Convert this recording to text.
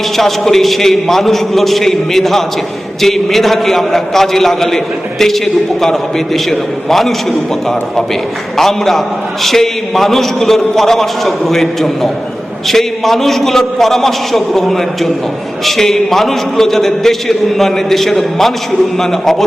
বিশ্বাস করি সেই মানুষগুলোর সেই মেধা আছে, যেই মেধাকে আমরা কাজে লাগালে দেশের উপকার হবে, দেশের মানুষের উপকার হবে। আমরা সেই মানুষগুলোর পরামর্শ গ্রহণের জন্য, সেই মানুষগুলোর পরামর্শ গ্রহণের জন্য, সেই মানুষগুলো যাদের দেশের উন্নয়নে, দেশের মানুষের উন্নয়নে।